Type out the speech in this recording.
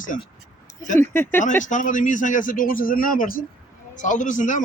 Sen sana hiç tanımadığın bir insan gelse dokunsa sen ne yaparsın? Saldırırsın değil mi?